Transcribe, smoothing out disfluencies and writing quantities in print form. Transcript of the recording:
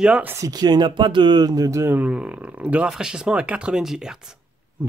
Y a, c'est qu'il n'y a pas de rafraîchissement à 90 Hz.